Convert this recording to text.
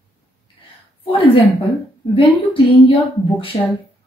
For example, when you clean your bookshelf